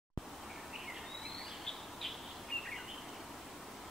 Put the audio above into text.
(no speech)